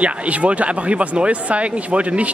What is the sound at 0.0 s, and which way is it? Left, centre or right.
Speech, right.